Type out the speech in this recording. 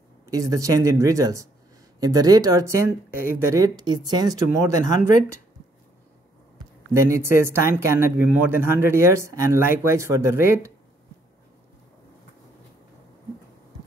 Is the change in results. If the rate is changed to more than 100, then it says time cannot be more than 100 years, and likewise for the rate.